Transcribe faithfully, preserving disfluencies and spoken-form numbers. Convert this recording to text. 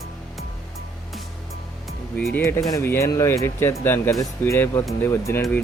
Video అయితే కానీ విఎన్లో edit చేస్తే దానికి అదే స్పీడ్ అయిపోతుంది ఒరిజినల్ వీడియో.